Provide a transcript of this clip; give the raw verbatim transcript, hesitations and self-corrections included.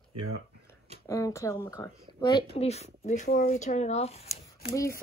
Yeah. And Cale Makar. Wait, bef- before we turn it off, we.